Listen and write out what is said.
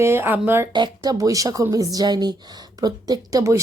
আমার একটা বৈশাখও মিস যায়নি, প্রত্যেকটা।